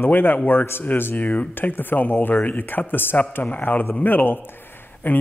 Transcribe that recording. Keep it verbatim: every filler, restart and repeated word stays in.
The way that works is you take the film holder, you cut the septum out of the middle, and